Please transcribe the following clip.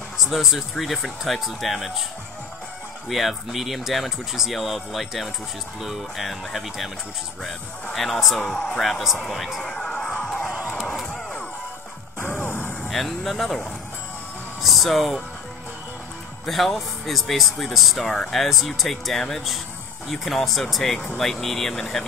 So those are three different types of damage. We have medium damage, which is yellow, the light damage, which is blue, and the heavy damage, which is red. And also grabbed us a point. And another one. So, the health is basically the star. As you take damage, you can also take light, medium, and heavy.